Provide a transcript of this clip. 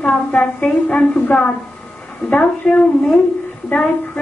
Up thy face unto God. Thou shalt make thy